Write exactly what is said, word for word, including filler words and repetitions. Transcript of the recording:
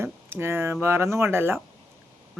വേറൊന്നും കൊണ്ടല്ല.